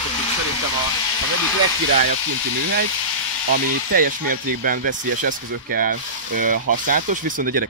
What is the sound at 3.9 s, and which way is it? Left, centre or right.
Speech, right.